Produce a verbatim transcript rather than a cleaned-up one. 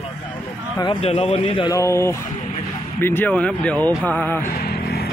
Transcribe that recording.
ครับเดี๋ยวเราวันนี้เดี๋ยวเรา บินเที่ยวนะครับ เดี๋ยวพา